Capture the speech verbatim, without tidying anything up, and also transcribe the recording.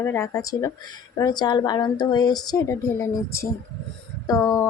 রাখা ছিল। এবারে চাল বাড়ন্ত হয়ে এসছে, এটা ঢেলে নিচ্ছি। তো।